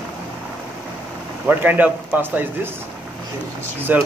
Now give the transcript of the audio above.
What kind of pasta is this?